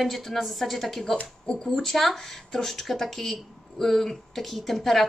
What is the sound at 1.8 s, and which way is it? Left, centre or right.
Speech, centre.